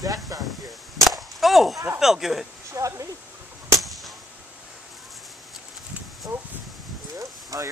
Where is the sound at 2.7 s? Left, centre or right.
Right.